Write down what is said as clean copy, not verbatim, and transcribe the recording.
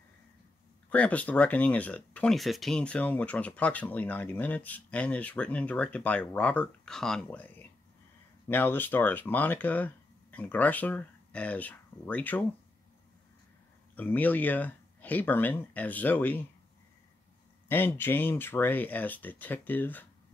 Krampus the Reckoning is a 2015 film which runs approximately 90 minutes and is written and directed by Robert Conway. Now this stars Monica Engresser as Rachel, Amelia Haberman as Zoe, and James Ray as Detective